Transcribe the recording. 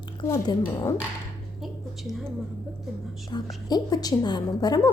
Кладемо і починаємо робити наш. Так, і починаємо. Беремо.